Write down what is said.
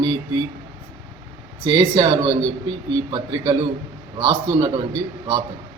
నీతి చేశారు అని చెప్పి ఈ పత్రికలు రాస్తున్నటువంటి రాతలు.